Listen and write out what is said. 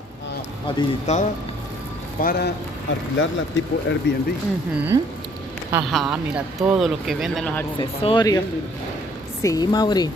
Habilitada para alquilarla tipo Airbnb. Ajá, mira todo lo que venden los accesorios. Sí, Mauri.